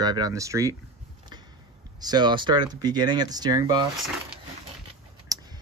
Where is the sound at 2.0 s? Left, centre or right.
Centre.